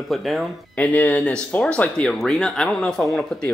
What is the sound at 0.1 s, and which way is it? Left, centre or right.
Speech, centre.